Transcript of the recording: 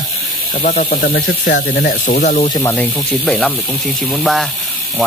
Các bác có quan tâm đến chiếc xe thì liên hệ số Zalo trên màn hình 0975 709 943.